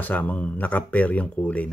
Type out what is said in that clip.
Kasamang nakapair yung kulay.